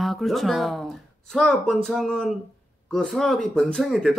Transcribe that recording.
아, 그렇죠. 그런데 사업 번창은 그 사업이 번창이 되더라도.